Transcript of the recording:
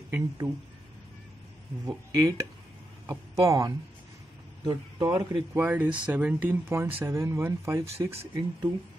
Into 8 upon the torque required is 17.7156 into.